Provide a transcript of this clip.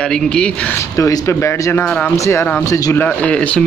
की। तो इस पर बैठ जाना आराम से, आराम से झूला।